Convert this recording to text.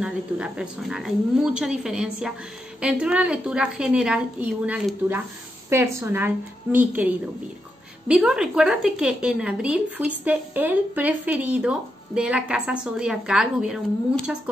Lectura personal. Hay mucha diferencia entre una lectura general y una lectura personal, mi querido Virgo. Virgo, recuérdate que en abril fuiste el preferido de la casa zodiacal. Hubieron muchas